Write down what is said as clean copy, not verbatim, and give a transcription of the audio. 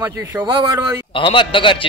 शोभा वाढवावी. अहमदनगर.